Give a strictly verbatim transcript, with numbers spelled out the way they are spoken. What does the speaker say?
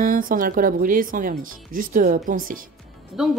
Sans alcool à brûler, sans vernis. Juste euh, poncer. Donc.